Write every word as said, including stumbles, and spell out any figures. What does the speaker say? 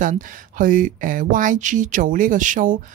等去誒 Y G 做呢個 show。